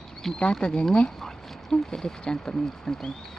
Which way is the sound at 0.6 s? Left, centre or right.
Left.